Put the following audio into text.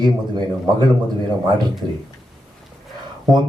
ಮದುವೆನೋ ಮಗಳ ಮದುವೆನೋ ಮಾಡಿರ್ತೀರಿ. ಒಂದು.